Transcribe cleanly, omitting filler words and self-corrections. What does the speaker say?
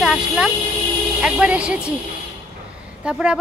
আসলাম, একবার এসেছি, তারপরে আবার।